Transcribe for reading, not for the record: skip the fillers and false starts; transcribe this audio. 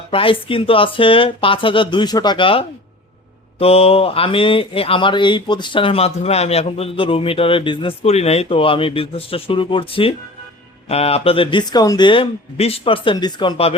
Price কিন্তু আছে 5200 টাকা। তো আমি আমার এই প্রতিষ্ঠানের মাধ্যমে আমি এখন পর্যন্ত রুম হিটারের বিজনেস করি নাই, তো আমি বিজনেসটা শুরু করছি। আপনাদের ডিসকাউন্ট দিয়ে 20% ডিসকাউন্ট পাবেন।